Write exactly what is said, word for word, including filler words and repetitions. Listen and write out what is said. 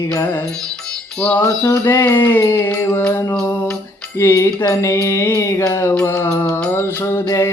ವಾಸುದೇವನು, ಈತನೀಗ ವಾಸುದೇವನು.